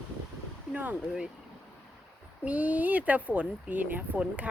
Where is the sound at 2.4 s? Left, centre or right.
Right.